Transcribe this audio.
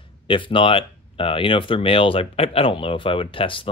If not, you know, if they're males, I don't know if I would test them.